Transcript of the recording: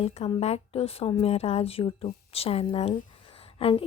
Welcome back to Sowmya Raj YouTube channel. And